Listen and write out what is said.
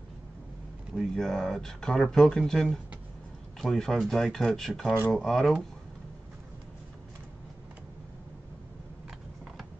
We got Konnor Pilkington, 25 die cut Chicago auto.